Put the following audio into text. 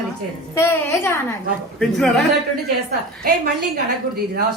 తేజ అనాలి. పెంచినారా? ఉన్నట్టుండి చేస్తా. ఏ మళ్ళీ ఇంకా అడగకూడదు ఇది లాస్ట్.